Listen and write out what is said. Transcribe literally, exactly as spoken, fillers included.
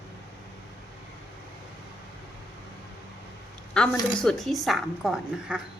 เอามาดูสูตรที่สามก่อนนะคะ